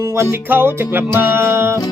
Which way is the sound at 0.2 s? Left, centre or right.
Right.